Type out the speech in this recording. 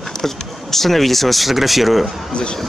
Остановитесь, я вас сфотографирую. Зачем?